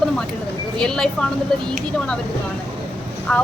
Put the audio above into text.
മാറ്റേണ്ടതുണ്ട്. Real life ആണെന്നുള്ള രീതിയിലാണ് അവരിത് കാണുന്നത്. ആ.